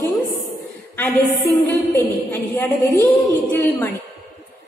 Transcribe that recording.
And a single penny, and he had a very little money.